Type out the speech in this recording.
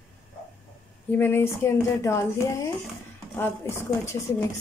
ये मैंने इसके अंदर डाल दिया है। अब इसको अच्छे से मिक्स।